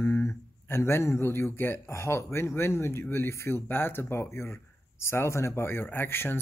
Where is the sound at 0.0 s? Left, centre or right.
Left.